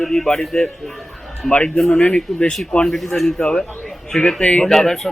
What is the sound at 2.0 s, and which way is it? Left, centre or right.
Speech, centre.